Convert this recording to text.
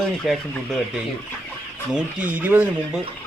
ശേഷം ചുണ്ട് കട്ട് ചെയ്യും. 120-ന് മുമ്പ്.